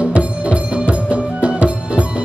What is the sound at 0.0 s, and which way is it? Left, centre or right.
Music, right.